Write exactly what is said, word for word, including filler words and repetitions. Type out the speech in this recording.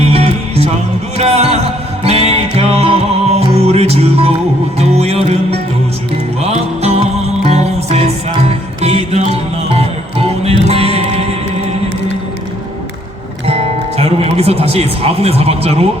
정구라 내 겨울을 주고 또 여름도 주었던 온 세상이던 널 보낼래. 자, 여러분, 여기서 다시 사분의 사 박자로.